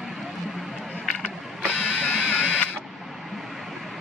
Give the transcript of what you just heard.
(no speech)